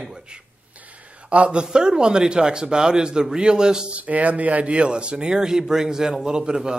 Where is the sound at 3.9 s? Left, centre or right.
Right.